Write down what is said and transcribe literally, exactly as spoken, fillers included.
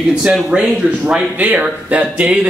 You can send rangers right there that day.